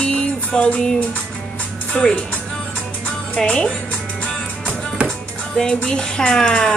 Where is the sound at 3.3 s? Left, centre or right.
Centre.